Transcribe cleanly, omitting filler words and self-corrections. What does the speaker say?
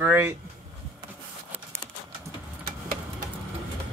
Great.